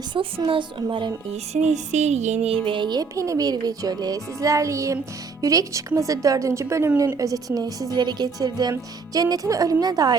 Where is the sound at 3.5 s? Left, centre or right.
Right.